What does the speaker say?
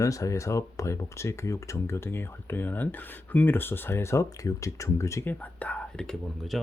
사회사업, 사회복지, 교육, 종교 등의 활동에 관한 흥미로서 사회사업, 교육직, 종교직에 맞다. 이렇게 보는 거죠.